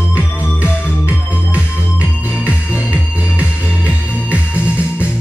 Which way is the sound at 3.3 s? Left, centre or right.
Centre.